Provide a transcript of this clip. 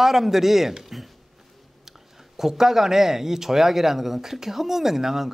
사람들이 국가 간의 이 조약이라는 것은 그렇게 허무맹랑한.